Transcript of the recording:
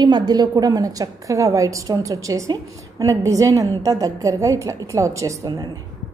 ఈ మధ్యలో కూడా మనకు చక్కగా వైట్ స్టోన్స్ వచ్చేసి మనకు డిజైన్ అంతా దగ్గరగా ఇట్లా ఇట్లా వచ్చేస్తుందండి.